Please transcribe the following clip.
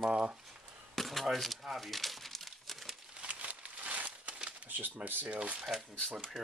Horizon Hobby. That's just my sales packing slip here.